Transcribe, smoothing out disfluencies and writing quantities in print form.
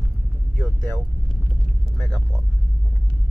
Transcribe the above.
E Hotel Megapolo.